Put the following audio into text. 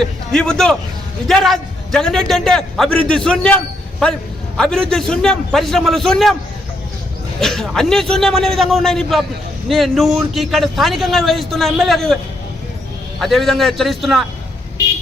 ఈ వద్దు. ఇదే జగన్ రెడ్డి అంటే అభివృద్ధి శూన్యం, అభివృద్ధి శూన్యం, పరిశ్రమలు శూన్యం, అన్ని శూన్యం అనే విధంగా ఉన్నాయి. నువ్వు ఇక్కడ స్థానికంగా వహిస్తున్న ఎమ్మెల్యే అదేవిధంగా హెచ్చరిస్తున్నా.